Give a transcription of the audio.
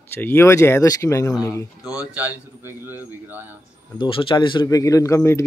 अच्छा, ये वजह है तो इसकी महंगे होने की। 240 रुपये किलो ये बिक रहा है यहाँ। 240 रुपये किलो इनका मीट।